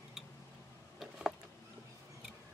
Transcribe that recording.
(no speech)